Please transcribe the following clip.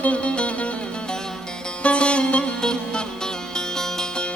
(no speech)